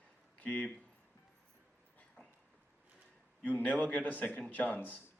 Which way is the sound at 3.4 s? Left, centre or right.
Left.